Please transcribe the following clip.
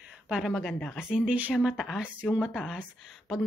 Para maganda. Kasi hindi siya mataas. Yung mataas, pag